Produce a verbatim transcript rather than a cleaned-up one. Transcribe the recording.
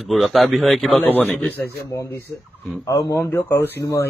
তাৰ বিষয়ে কিবা ক'ব নেকি? চাইছে, মৰম দিছে আৰু মৰম দিয়ক আৰু চিনেমা।